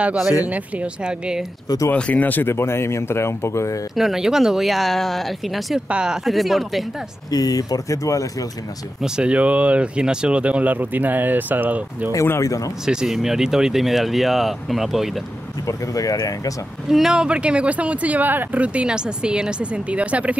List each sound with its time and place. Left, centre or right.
0.5 s speech: centre
2.0 s speech: left
2.4 s speech: left
3.9 s speech: centre
5.9 s speech: centre
6.2 s speech: centre
7.2 s speech: left
9.0 s speech: centre
12.4 s speech: left
12.8 s speech: centre
15.6 s speech: left
16.9 s speech: centre